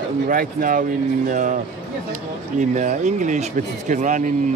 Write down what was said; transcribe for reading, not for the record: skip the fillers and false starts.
Right now in English, but it can run in